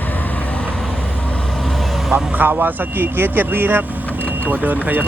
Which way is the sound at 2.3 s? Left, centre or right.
Right.